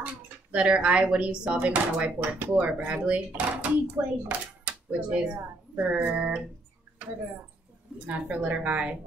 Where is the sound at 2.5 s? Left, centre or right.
Centre.